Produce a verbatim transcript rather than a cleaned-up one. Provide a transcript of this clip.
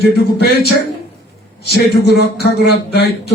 যেটুকু পেয়েছেন সেটুকু রক্ষা করার দায়িত্ব।